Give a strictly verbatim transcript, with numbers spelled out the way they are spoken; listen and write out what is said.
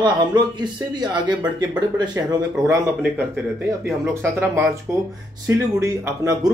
हम लोग इससे भी आगे बढ़ के बड़े बड़े शहरों में प्रोग्राम अपने करते रहते हैं। अभी हम लोग सत्रह मार्च को सिलीगुड़ी अपना ग्रुप।